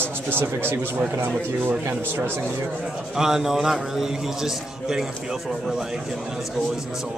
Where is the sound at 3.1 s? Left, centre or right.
Centre.